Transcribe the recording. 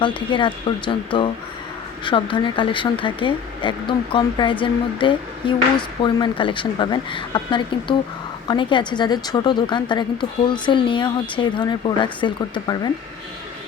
সকাল থেকে রাত পর্যন্ত সব ধরনের কালেকশন থাকে। একদম কম প্রাইজের মধ্যে হিউজ পরিমাণ কালেকশন পাবেন আপনারা। কিন্তু অনেকে আছে যাদের ছোট দোকান, তারা কিন্তু হোলসেল নিয়ে হচ্ছে এই ধরনের প্রোডাক্ট সেল করতে পারবেন।